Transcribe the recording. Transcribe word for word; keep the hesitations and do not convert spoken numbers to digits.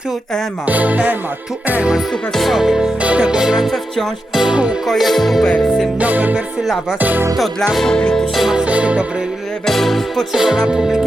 Tu Ema, Ema, tu Ema, słuchasz sobie. Tego wraca wciąż, kółko jest tu wersy. Nowe wersy dla was, to dla publiki. Siema, wszystkie dobre wersy, potrzeba dla publiki.